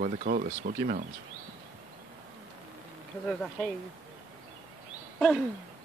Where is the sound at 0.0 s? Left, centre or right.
Right.